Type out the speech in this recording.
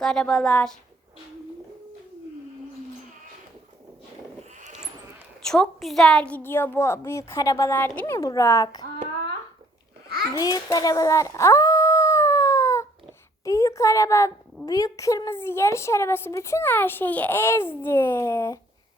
Arabalar. Çok güzel gidiyor bu büyük arabalar, değil mi Burak? Büyük arabalar. Aa! Büyük araba, büyük kırmızı yarış arabası bütün her şeyi ezdi.